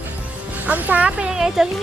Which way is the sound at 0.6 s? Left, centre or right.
Centre.